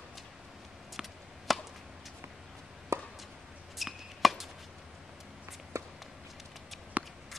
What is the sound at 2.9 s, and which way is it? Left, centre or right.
Chop, right.